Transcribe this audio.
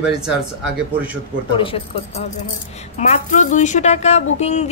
Delivery charge আগে পরিশোধ করতে হবে। পরিশোধ করতে হবে, হ্যাঁ। মাত্র 200 টাকা বুকিং।